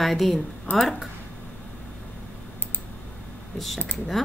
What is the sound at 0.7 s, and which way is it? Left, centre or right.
Speech, left.